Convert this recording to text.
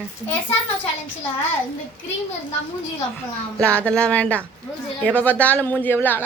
SR no சேலஞ்சில் இந்த cream இருந்தா மூஞ்சில அப்பலாம். இல்லை, அதெல்லாம் வேண்டாம். எப்போ பார்த்தாலும் மூஞ்சி எவ்வளோ.